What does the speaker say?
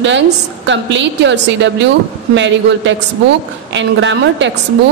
Students, complete your CW, Marigold textbook and grammar textbook.